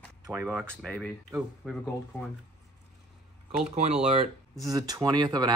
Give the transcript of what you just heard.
20 bucks, maybe. Oh, we have a gold coin. Gold coin alert. This is a 20th of an